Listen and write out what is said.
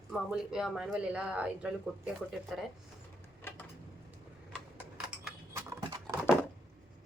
ಮಾಮೂಲಿ ಮ್ಯಾನ್ಯುವಲ್ ಎಲ್ಲ ಇದರಲ್ಲೂ ಕೊಟ್ಟೇ ಕೊಟ್ಟಿರ್ತಾರೆ.